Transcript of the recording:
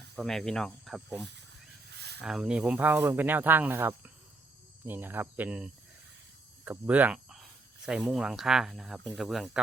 พ่อแม่พี่น้องครับผม นี่ผมพามาเบิ่งเป็นแนวทางนะครับ นี่นะครับเป็น กระเบื้อง ใส่มุ้งหลังคานะครับ เป็นกระเบื้องเก่า